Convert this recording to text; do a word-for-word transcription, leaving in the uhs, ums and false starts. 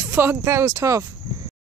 Fuck, that was tough.